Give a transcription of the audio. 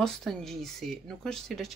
Mos të ngjisi, nuk është si.